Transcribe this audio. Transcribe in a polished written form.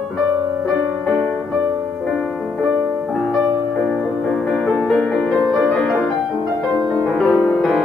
(no speech)